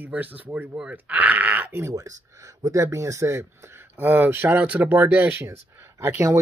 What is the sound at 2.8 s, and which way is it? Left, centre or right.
Speech, right.